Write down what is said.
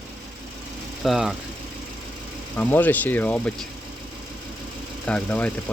Так. А може, ще й робить. Так, давайте.